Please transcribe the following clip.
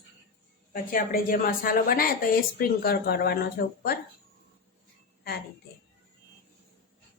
પછી આપણે જે મસાલો બનાવે તો એ સ્પ્રિંકલ કરવાનો છે ઉપર આ રીતે.